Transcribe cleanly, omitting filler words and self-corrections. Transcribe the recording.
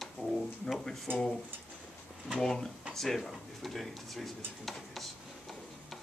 Or 0.410 if we're doing it to three significant figures.